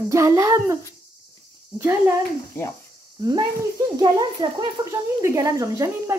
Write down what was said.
Gallame. Gallame. Magnifique Gallame, c'est la première fois que j'en ai une de Gallame, j'en ai jamais eu de ma